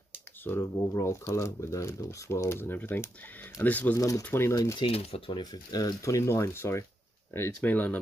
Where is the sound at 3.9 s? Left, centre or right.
Left.